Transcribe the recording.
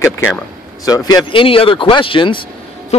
Camera. So if you have any other questions, feel